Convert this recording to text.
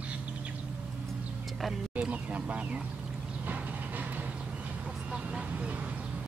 ឆ្អិន គេមក5បាតមក។